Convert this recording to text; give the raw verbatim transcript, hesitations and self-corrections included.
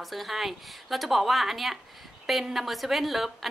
ซื้อให้ เราจะบอกว่าอันเนี้ยเป็น number seven love.